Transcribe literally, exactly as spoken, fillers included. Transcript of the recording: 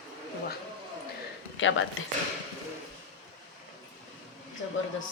वा, क्या बात आहे, जबरदस्त.